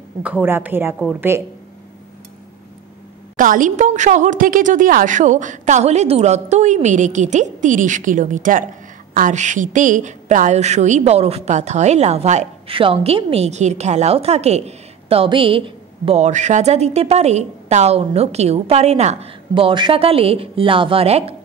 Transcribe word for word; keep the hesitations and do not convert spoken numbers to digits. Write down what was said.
ঘোরাফেরা করবে। কালিম্পং শহর থেকে যদি আসো তাহলে দূরত্ব ওই মেরে কেটে তিরিশ কিলোমিটার। আর শীতে প্রায়শই বরফপাত হয় লাভায়, সঙ্গে মেঘের খেলাও থাকে। তবে বর্ষা যা দিতে পারে তা অন্য কেউ পারে না। বর্ষাকালে লাভার এক